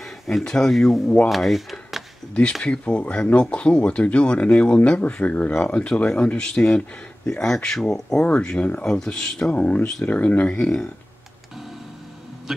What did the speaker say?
and tell you why these people have no clue what they're doing, and they will never figure it out until they understand the actual origin of the stones that are in their hand. The